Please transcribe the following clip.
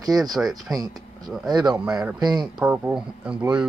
Kids say it's pink, so it don't matter. Pink, purple, and blue.